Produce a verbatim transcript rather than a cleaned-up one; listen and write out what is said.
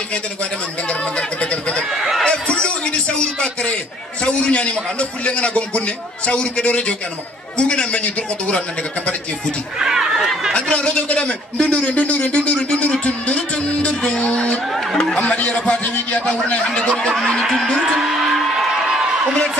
Xeten ko adama ndangar ndangar dagar dagar e fullu idi sawru ba créé sawru ñani maka no fulle ngana gom gunne sawru ke do radio ke anama ku gena meñi dur ko to wuran nan daga kampare ci futi andra radio ke dame ndunduru ndunduru ndunduru ndunduru tunduru tunduru amadi yara pati wi diata wurna hande gor ko mini tunduru. Umre.